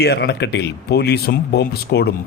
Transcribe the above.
അണക്കെട്ടിൽ പോലീസും ബോംബ് സ്ക്വാഡും.